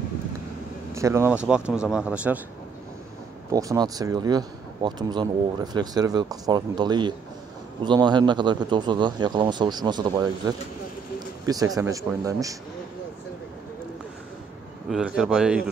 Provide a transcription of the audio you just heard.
Keylor Navas'a baktığımız zaman arkadaşlar 96 seviye oluyor. Baktığımız zaman o refleksleri ve farkındalığı iyi. Bu zaman her ne kadar kötü olsa da yakalama savuşturması da bayağı güzel. 1.85 boyundaymış. Özellikleri bayağı iyi.